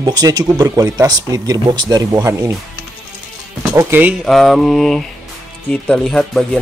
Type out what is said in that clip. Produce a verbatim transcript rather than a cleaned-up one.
Boxnya cukup berkualitas, split gearbox dari Bohan ini. Oke, um, kita lihat bagian.